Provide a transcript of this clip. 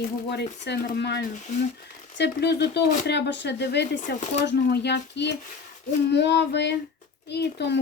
І говорить, все нормально. Тому це плюс до того треба ще дивитися в кожного, які умови і тому.